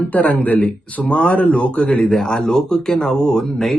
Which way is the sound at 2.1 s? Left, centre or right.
Centre.